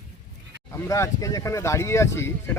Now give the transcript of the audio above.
আমরা আজকে যেখানে দাঁড়িয়ে আছি সেটা